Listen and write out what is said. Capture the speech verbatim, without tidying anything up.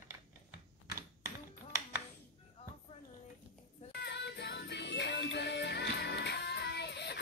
You call me all friendly.